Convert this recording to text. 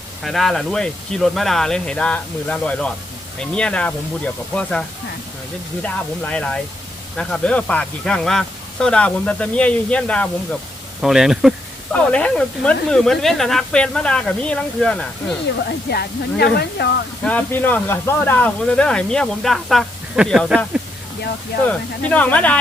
ถ้าด่าละรวยขี่รถมาด่าเลยให้ด่ามือละ100 รอบให้เมียด่าผมผู้เดียวกับพ่อซะ ค่ะ จะคือด่าผมหลายๆนะครับเดี๋ยวฝากอีกครั้งว่าเศร้าด่าผมแต่เมียอยู่เฮี้ยนด่าผมกับ ทองแรง เศร้าแรงเหมือนมือเหมือนเว้นน่ะทักเฟซมาด่ากับมีลังเทือนน่ะ นี่อยู่อาจารย์มันยังมันยอม ครับพี่น้องก็เศร้าด่าผมจะได้ให้เมียผมด่าซะผู้เดียวซะ เดี๋ยว เออ นะคะ พี่น้องมาด่า